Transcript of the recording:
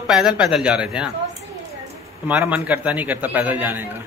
पैदल पैदल जा रहे थे ना, तुम्हारा मन करता नहीं करता पैदल जाने का?